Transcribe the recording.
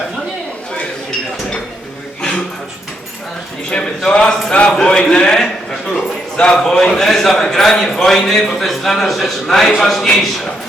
No nie. Niesiemy toast za wojnę, za wojnę, za wygranie wojny, bo to jest dla nas rzecz najważniejsza.